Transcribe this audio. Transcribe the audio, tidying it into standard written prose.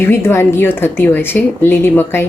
વિવિધ વાનગીઓ થતી હોય છે. લીલી મકાઈ.